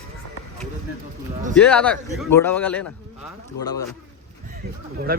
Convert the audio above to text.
ये आता घोडा बघायला ये ना, घोडा बघायला. घोडा.